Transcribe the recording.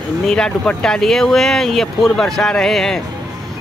नीला दुपट्टा लिए हुए हैं, ये फूल बरसा रहे हैं।